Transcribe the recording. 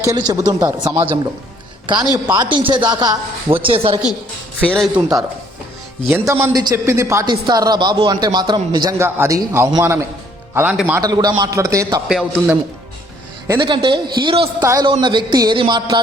వ్యాఖ్యలు చెబుతుంటారు సమాజంలో. కానీ పాటించేదాకా వచ్చేసరికి ఫెయిల్ అవుతుంటారు. ఎంతమంది చెప్పింది పాటిస్తారా బాబు అంటే మాత్రం నిజంగా అది అవమానమే. అలాంటి మాటలు కూడా మాట్లాడితే తప్పే అవుతుందేమో. ఎందుకంటే హీరో స్థాయిలో ఉన్న వ్యక్తి ఏది